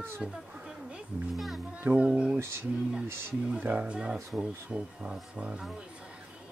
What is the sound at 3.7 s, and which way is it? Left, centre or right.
Speech, right.